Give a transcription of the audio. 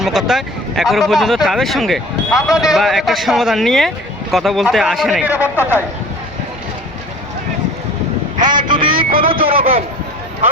কর্মকর্তা এখনো পর্যন্ত তাদের সঙ্গে বা একটা সমাধান নিয়ে কথা বলতে আসে নাই। নিরাপত্তা চাই। হ্যাঁ, যদি কোনো জনগণ।